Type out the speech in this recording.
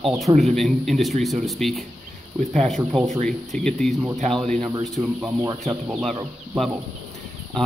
Alternative industry, so to speak, with pastured poultry to get these mortality numbers to a more acceptable level.